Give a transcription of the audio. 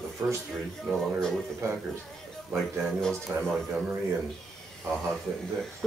The first three no longer are with the Packers. Mike Daniels, Ty Montgomery, and Ha Ha Clinton-Dix.